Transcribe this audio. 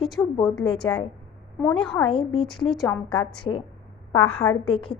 কিছু বদলে যায়। মনে হয় বিজলি চমকাচ্ছে। পাহাড় দেখে।